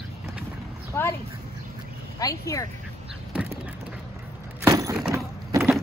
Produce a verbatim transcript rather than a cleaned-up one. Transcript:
Buddy, right here.